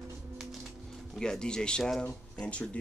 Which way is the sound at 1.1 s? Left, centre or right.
Centre.